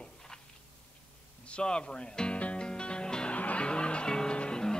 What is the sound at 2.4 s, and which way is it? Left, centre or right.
Music, left.